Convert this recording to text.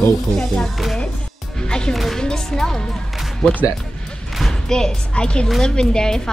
Ho, ho, ho. Check out this. I can live in the snow. What's that? This. I can live in there if